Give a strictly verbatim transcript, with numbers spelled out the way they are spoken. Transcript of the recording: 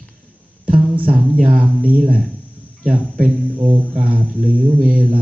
ทั้งสามยามนี้แหละ จะเป็นโอกาสหรือเวลา